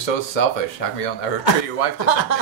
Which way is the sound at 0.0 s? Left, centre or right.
Left.